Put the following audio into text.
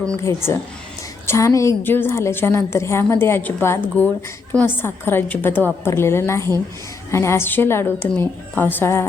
घ्यायचं. छान एकजीव झाल्याच्या नंतर ह्यामध्ये अजिबात गूळ किंवा साखर अजिबात वापरलेलं नाही. आणि असे लाडू तुम्ही पावसाळा.